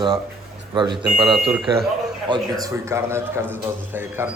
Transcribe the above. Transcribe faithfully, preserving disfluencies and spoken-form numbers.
Sprawdzić temperaturkę, odbić swój karnet, każdy z Was dostaje karnet.